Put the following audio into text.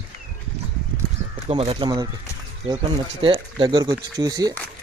పట్టుకోమది అట్లా మనకి. ఎవరికైనా నచ్చితే దగ్గరకు వచ్చి చూసి.